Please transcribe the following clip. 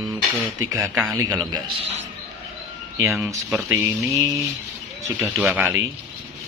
Ketiga kali kalau enggak. Yang seperti ini sudah dua kali.